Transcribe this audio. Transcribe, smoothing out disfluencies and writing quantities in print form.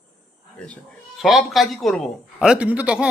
ঠিক আছে, সব কাজই করব। আরে তুমি তো তখন।